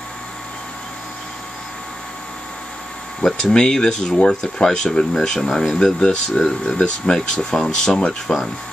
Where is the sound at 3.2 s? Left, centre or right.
Centre.